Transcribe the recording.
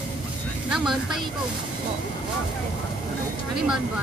ហ្នឹង12000ពូអានេះ18000។